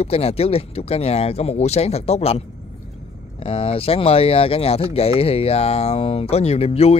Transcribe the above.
Chúc cả nhà trước đi, chúc cả nhà có một buổi sáng thật tốt lành. Sáng mai cả nhà thức dậy thì có nhiều niềm vui.